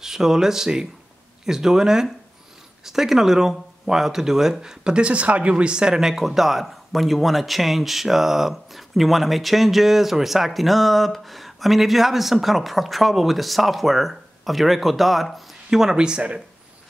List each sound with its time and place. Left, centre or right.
0.0 s speech: centre